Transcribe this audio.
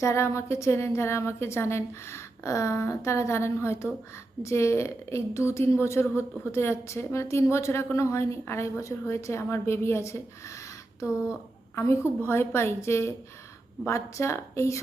যারা আমাকে চেনেন, যারা আমাকে জানেন, তারা জানেন হয়তো যে এই 2-3 বছর হতে যাচ্ছে, মানে 3 বছর এখনও হয়নি, 2.5 বছর হয়েছে আমার বেবি আছে। তো আমি খুব ভয় পাই যে বাচ্চা এই।